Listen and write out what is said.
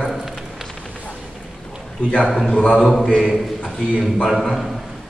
Tú ya has comprobado que aquí en Palma